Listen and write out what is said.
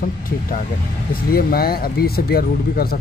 ठीक ठाक है, इसलिए मैं अभी इसे बियर रूट भी कर सकता।